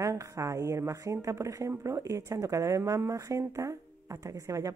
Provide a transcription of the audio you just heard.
Naranja y el magenta, por ejemplo, y echando cada vez más magenta hasta que se vaya.